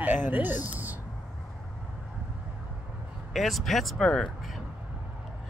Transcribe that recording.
And this is Pittsburgh.